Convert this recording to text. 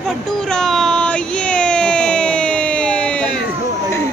भटूरा ये।